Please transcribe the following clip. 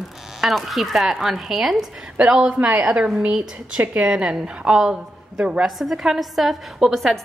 I don't keep that on hand, but all of my other meat, chicken, and all the rest of the kind of stuff, well, besides